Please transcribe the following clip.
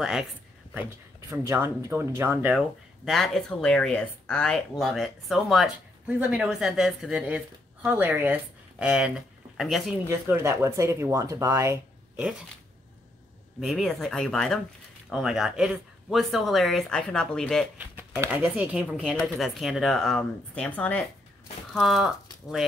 X by from John, going to John Doe. That is hilarious. I love it so much. Please let me know who sent this because it is hilarious. And I'm guessing you can just go to that website if you want to buy it. Maybe that's like how you buy them. Oh my god. It was so hilarious. I could not believe it. And I'm guessing it came from Canada because that's Canada stamps on it. Hilarious.